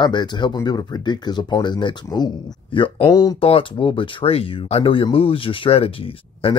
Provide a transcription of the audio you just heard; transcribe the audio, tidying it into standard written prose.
Combat to help him be able to predict his opponent's next move. Your own thoughts will betray you. I know your moves, your strategies. And